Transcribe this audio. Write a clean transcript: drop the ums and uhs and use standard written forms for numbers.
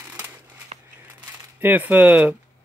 If